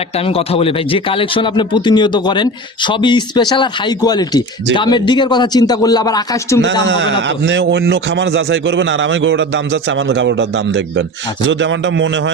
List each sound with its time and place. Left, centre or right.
0.2 s speech: left
6.8 s a man's voice: right